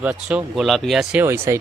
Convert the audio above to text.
পাচ্ছ গোলাপি আছে ওই সাইড।